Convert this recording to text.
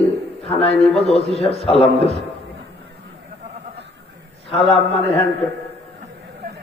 থানায় নিয়ে বলছে ওসি সাহেব সালাম দিয়েছে। সালাম মানে হ্যান্ডশেক।